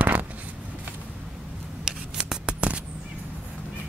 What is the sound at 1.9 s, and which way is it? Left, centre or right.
Scissors, centre.